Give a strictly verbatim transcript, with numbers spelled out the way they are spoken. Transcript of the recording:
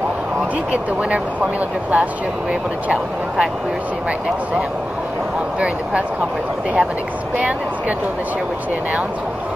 We did get the winner of the Formula Drift last year. We were able to chat with him. In fact, we were sitting right next to him um, during the press conference. But they have an expanded schedule this year, which they announced.